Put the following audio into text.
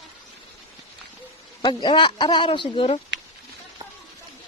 Pag araw-araw siguro.